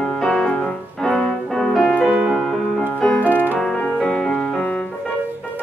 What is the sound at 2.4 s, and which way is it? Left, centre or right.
Music, centre.